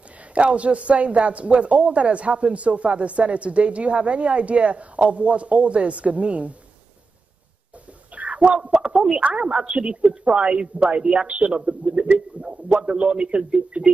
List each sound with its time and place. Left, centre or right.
0.3 s a man's voice: right
8.1 s a sound: right
8.7 s speech: centre